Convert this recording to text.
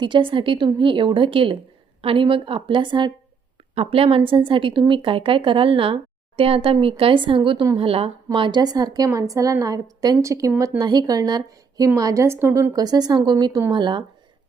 तिच्यासाठी तुम्ही एवढं केलं आणि मग आपल्या माणसांसाठी तुम्ही काय काय कराल ना? ते आता मी काय सांगू तुम्हाला. माझ्यासारख्या माणसाला नात्यांची किंमत नाही कळणार हे माझ्याच तोंडून कसं सांगू मी तुम्हाला?